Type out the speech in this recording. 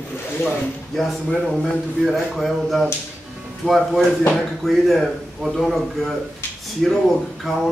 Profila. Ja sam u jednom momentu bio rekao, evo, da tvoja poezija nekako ide od onog sirovog kao